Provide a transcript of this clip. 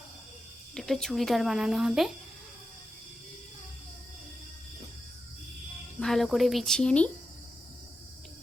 একটা চুড়িদার বানানো হবে। ভালো করে বিছিয়ে নিই।